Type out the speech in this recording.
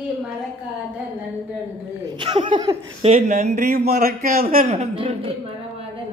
மறக்காத நன்றன்று. ஏ நன்றி மறக்காத நன்றி. நன்றி மறவாத.